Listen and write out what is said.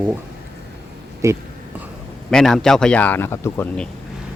ติด แม่น้ำเจ้าพระยานะครับ ทุกคนนี่